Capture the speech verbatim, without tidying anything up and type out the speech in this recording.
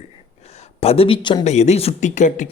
பதவிச் சண்டை எதை சுட்டிக்காட்டி?